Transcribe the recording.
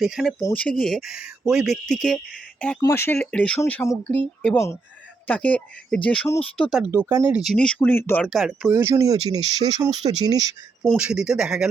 এখানে পৌঁছে গিয়ে ওই ব্যক্তিকে এক মাসের রেশন সামগ্রী এবং তাকে যে সমস্ত তার দোকানের জিনিসগুলি দরকার, প্রয়োজনীয় জিনিস, সেই সমস্ত জিনিস পৌঁছে দিতে দেখা গেল।